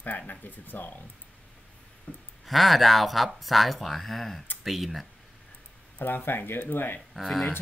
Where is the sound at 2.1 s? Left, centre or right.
Left.